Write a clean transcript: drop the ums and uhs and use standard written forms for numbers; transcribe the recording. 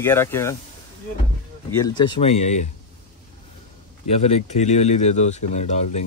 क्या रखे हैं? ये चश्मा ही है ये, या फिर एक थैली वेली दे दो, उसके अंदर डाल देंगे।